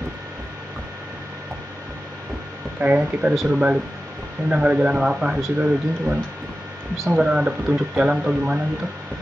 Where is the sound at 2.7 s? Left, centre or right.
Right.